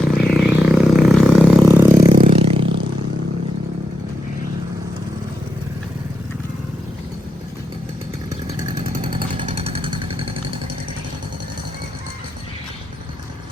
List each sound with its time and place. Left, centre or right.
0.0 s a sound: centre
2.2 s scrape: centre
8.3 s chainsaw: centre
9.0 s vehicle: centre